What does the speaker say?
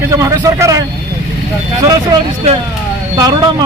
त्याच्या मागे सरकार आहे, सरळ सरळ दिसतंय. दारुडा.